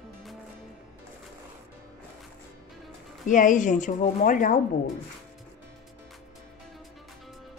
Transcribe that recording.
E aí, gente, eu vou molhar o bolo.